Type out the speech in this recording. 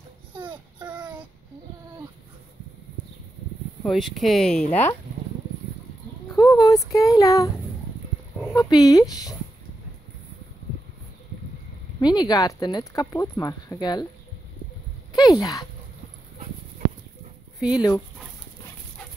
Wo ist Kayla? Kuhus, Kayla! Wo bist du? Meine Garten nicht kaputt machen, gell? Kayla! Philo!